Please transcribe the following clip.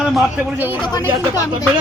এই দোকানে কিন্তু আমি।